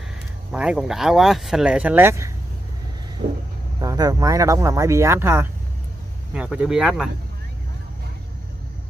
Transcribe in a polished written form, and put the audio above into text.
Máy còn đã quá, xanh lè xanh lét. Còn thôi, máy nó đóng là máy Biat ha. Nè, có chữ Biat nè.